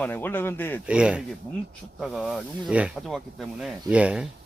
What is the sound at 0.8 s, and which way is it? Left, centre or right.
Speech, centre.